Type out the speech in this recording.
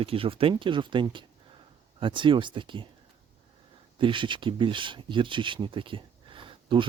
Такі жовтенькі-жовтенькі, а ці ось такі. Трішечки більш гірчичні такі. Дуже.